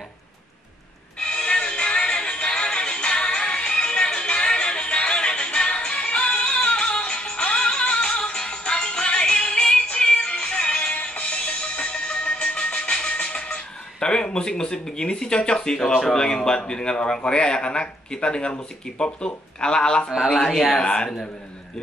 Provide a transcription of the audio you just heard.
Tapi musik-musik begini sih cocok sih kalau aku bilangin buat didengar orang Korea ya, karena kita dengar musik K-pop tuh ala-ala seperti ini kan. Benar.